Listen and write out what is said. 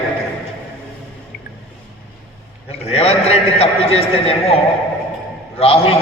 రేవంత్ రెడ్డి తప్పు చేస్తేనేమో రాహుల్.